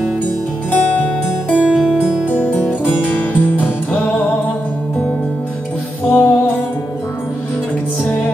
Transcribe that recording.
Before I could say.